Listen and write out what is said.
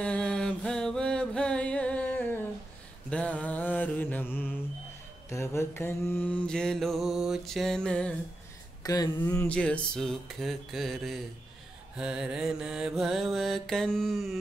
भव भय दारुणं तव कंजलोचन कंज सुख कर हरन भव.